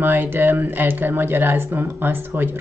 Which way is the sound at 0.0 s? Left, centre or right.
Right.